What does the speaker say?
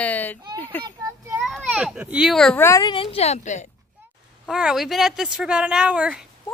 You were running and jumping. All right, we've been at this for about an hour.